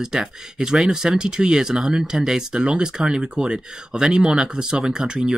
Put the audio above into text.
His death. His reign of 72 years and 110 days is the longest currently recorded of any monarch of a sovereign country in Europe.